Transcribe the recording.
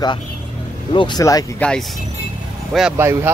Looks like, guys, whereby we have.